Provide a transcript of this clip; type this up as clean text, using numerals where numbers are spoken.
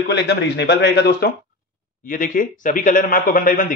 बिल्कुल एकदम रीजनेबल रहेगा दोस्तों। ये देखिए सभी कलर हम आपको one by one.